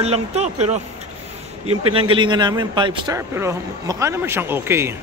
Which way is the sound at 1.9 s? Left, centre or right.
Centre.